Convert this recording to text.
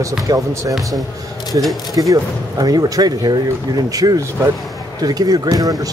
Of Kelvin Sampson, did it give you I mean, you were traded here, you didn't choose, but did it give you a greater understanding?